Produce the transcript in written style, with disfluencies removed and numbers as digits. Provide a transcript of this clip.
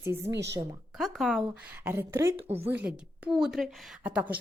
Змішуємо какао, еритрит у вигляді пудри, а також